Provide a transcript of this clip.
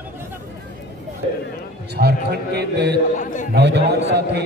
झारखंड के नौजवान साथी।